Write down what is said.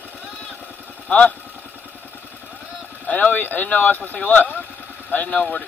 Huh? I didn't know I was supposed to take a left. I didn't know where to.